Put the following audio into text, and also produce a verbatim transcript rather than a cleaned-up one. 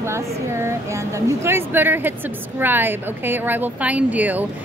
Last year, and um, you guys better hit subscribe, okay, or I will find you.